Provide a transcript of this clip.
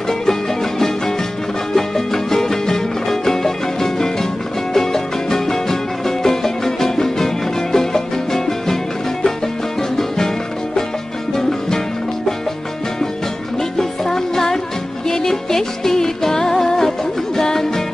Ne insanlar gelip geçti kapından.